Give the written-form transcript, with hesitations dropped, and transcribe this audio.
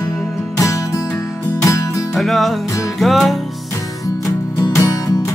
Another gust.